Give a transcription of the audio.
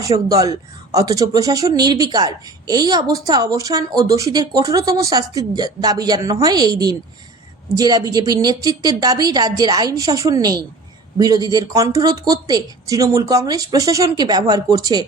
শাসক দল, অথচ প্রশাসন নির্বিকার। এই অবস্থা অবসান ও দোষীদের কঠোরতম শাস্তির দাবি জানানো হয় এই দিন। জেলা বিজেপির নেতৃত্বের দাবি, রাজ্যের আইন শাসন নেই। বিরোধীদের কণ্ঠরোধ করতে তৃণমূল কংগ্রেস প্রশাসনকে ব্যবহার করছে।